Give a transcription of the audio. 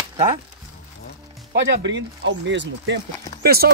tá? Pode abrindo ao mesmo tempo. Pessoal.